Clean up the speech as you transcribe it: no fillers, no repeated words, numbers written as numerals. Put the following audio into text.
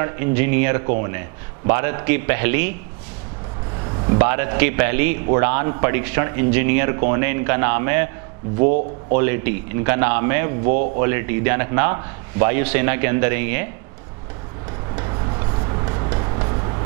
Engineer कौन है? भारत की पहली उड़ान परीक्षण इंजीनियर कौन है? इनका नाम है वो ओलेटी। इनका नाम है वो ओलेटी। ध्यान रखना, वायुसेना के अंदर है ये।